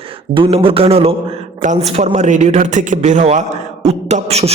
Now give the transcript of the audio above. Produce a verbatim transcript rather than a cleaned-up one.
দুই নম্বর কারণ হলো ট্রান্সফরমার রেডিয়েটর থেকে বের হওয়া উত্তাপ।